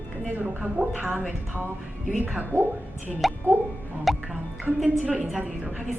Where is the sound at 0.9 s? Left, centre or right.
Right.